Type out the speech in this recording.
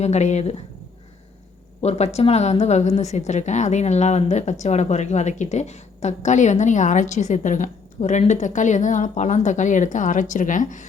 கிடையாது. ஒரு பச்சை மிளகா வந்து வகுந்து சேர்த்துருக்கேன். அதையும் நல்லா வந்து பச்சை வாடை போகிற வரைக்கும் வதக்கிட்டு தக்காளி வந்து நீங்கள் அரைச்சி சேர்த்துருக்கேன். ஒரு 2 தக்காளி வந்து நல்லா பழம் தக்காளி எடுத்து அரைச்சிருக்கேன்.